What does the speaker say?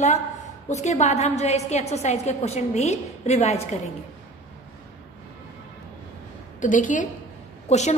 उसके बाद हम जो है इसके एक्सरसाइज के क्वेश्चन भी रिवाइज करेंगे। तो देखिए क्वेश्चन।